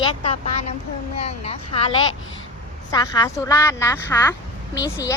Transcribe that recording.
แยกตาปานอำเภอเมืองนะคะ และ สาขาสุราษฎร์นะคะ มีสี่แยก